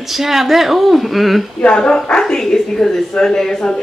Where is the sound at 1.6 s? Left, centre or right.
Left.